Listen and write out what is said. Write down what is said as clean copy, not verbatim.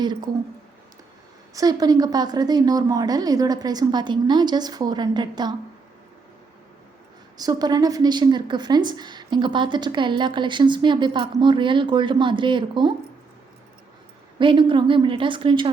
இருக்கும். ஸோ இப்போ நீங்கள் பார்க்குறது இன்னொரு மாடல். இதோட ப்ரைஸும் பார்த்தீங்கன்னா ஜஸ்ட் 400 தான். சூப்பரான ஃபினிஷிங் இருக்குது ஃப்ரெண்ட்ஸ். நீங்கள் பார்த்துட்ருக்க எல்லா கலெக்ஷன்ஸுமே அப்படியே பார்க்கும்போது ரியல் கோல்டு மாதிரியே இருக்கும். வேணுங்கிறவங்க இமீடியட்டாக ஸ்க்ரீன்ஷாட்.